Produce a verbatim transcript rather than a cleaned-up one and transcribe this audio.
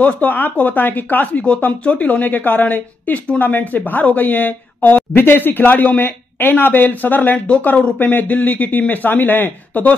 दोस्तों आपको बताएं कि काशवी गौतम चोटिल होने के कारण इस टूर्नामेंट से बाहर हो गई हैं और विदेशी खिलाड़ियों में एनाबेल सदरलैंड दो करोड़ रुपए में दिल्ली की टीम में शामिल हैं। तो दोस्तों।